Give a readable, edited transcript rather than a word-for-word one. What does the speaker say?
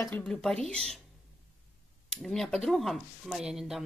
Так люблю Париж. У меня подруга моя недавно.